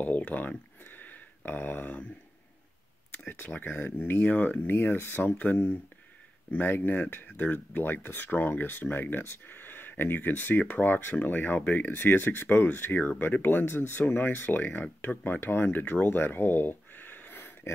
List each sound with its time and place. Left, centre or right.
0.0 s speech: left
3.5 s speech: left
11.9 s speech: left